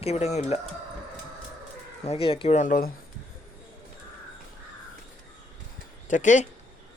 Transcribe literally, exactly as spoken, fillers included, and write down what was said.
ഇവിടെ എങ്ങും ഇല്ല. നോക്കി, ചക്കി ഇവിടെ ഉണ്ടോന്ന്. ചക്കി.